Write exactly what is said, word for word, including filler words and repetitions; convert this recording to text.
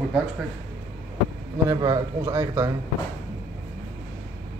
Het buikspek. En dan hebben we uit onze eigen tuin.